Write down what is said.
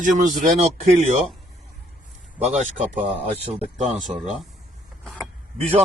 Aracımız Renault Clio. Bagaj kapağı açıldıktan sonra bijon.